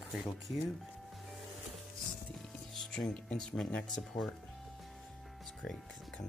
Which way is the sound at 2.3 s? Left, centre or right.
Centre.